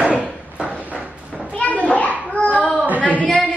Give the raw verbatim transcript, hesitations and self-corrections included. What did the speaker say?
Oh, lagi niya.